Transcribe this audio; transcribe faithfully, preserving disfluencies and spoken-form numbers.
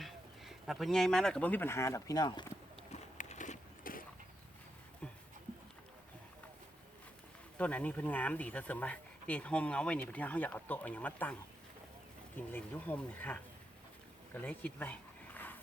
มาเพิ่นใหญ่มาแล้วก็บ่มีปัญหาดอกพี่น้อง ต้นอันนี้เพิ่นงามดีแต่เสริมว่าเดโฮมเงาไว้นี่เพิ่นที่เขาอยากเอาโต๊ะเอาหยังมาตั้ง กินเล่นอยู่โฮมเนี่ยค่ะ ก็เลยคิดไว้